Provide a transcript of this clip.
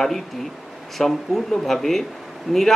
বাড়িটি সম্পূর্ণভাবে।